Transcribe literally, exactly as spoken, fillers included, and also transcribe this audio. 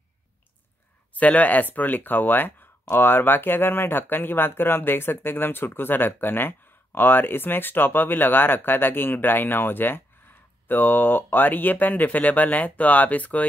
सेलो एस्प्रो लिखा हुआ है। और बाकी अगर मैं ढक्कन की बात करूँ, आप देख सकते हैं एकदम छुटकू सा ढक्कन है और इसमें एक स्टॉपर भी लगा रखा है ताकि इंक ड्राई ना हो जाए। तो और ये पेन रिफिलेबल है, तो आप इसको।